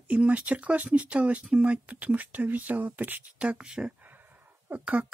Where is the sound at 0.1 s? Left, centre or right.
Centre.